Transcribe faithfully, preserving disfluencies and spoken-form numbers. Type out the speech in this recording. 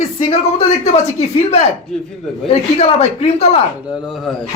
Single কবুতর দেখতে পাচ্ছি, কি ফিল ব্যাক? জি, ফিল ব্যাক ভাই। এটা কি কালার ভাই? Cream colour? এটা হলো, হ্যাঁ।